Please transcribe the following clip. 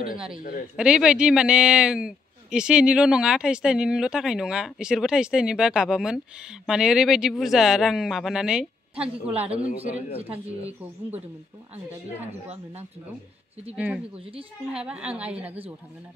होदों आरो इयो। ओरैबायदि माने एसे एनैल' नङा, थाइसे थाइनैनिल' थाखाय नङा, इसोरबो थाइसे थाइनैबा गाबामोन, माने ओरैबायदि बुरजा रां माबानानै। थांखिखौ लादोंमोन बिसोरो, जि थांखिखौ बुंबोदोंमोन बेखौ आङो दा बे थांखिखौ आंनो नांफिनगौ। जुदि बे थांखिखौ जुदि सुफुंनो हायाबा आं आयेना गोजौआव थांगोन आरो।